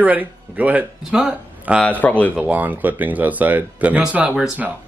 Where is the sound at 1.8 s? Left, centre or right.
Centre.